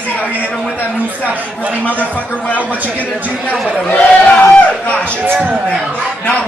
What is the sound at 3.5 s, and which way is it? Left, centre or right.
Speech, left.